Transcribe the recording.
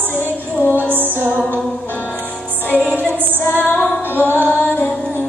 Secure so safe and sound, whatever.